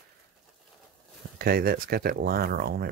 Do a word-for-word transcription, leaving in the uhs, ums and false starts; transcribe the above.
Okay, that's got that liner on it.